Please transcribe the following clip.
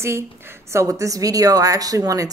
So with this video, I actually wanted